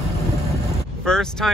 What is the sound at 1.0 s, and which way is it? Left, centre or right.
Speech, centre.